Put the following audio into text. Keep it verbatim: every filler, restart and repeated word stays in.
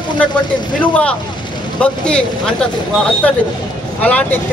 ఉన్నటువంటి విలువ భక్తి అంత అంతటిది. అలాంటి.